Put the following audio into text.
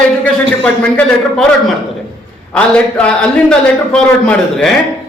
Education ಡಿಪಾರ್ಟ್ಮೆಂಟ್ಗೆ letter forward ಮಾಡ್ತಾರೆ. ಅಲ್ಲಿಂದ letter forward ಮಾಡಿದ್ರೆ.